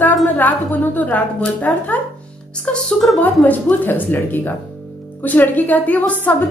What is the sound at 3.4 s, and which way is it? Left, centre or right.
A woman's voice, left.